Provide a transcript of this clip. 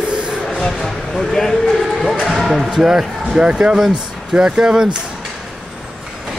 Go, Jack. Comes Jack Evans. Jack Evans.